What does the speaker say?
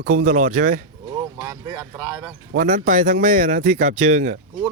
คุมตลอดใช่ไหม โอ้มันที่อันตรายนะ วันนั้นไปทั้งแม่นะที่กลับเชิงอ่ะ กู